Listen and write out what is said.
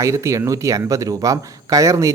1850 രൂപ. കയർ.